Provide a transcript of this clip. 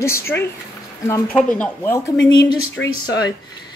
Industry, and I'm probably not welcome in the industry, so.